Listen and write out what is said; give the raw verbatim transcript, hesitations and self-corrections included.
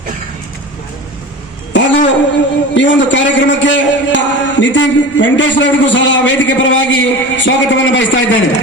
ಹಾಗೂ ಈ ಒಂದು ಕಾರ್ಯಕ್ರಮಕ್ಕೆ ನಿತಿನ್ ವೆಂಕಟೇಶ್ ಅವರಿಗೂ ಸಹ ವೇದಿಕೆ ಪರವಾಗಿ ಸ್ವಾಗತವನ್ನು ಬಯಸ್ತಾ ಇದ್ದೇನೆ.